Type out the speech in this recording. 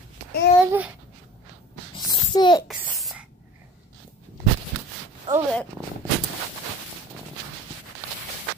And 6. Okay.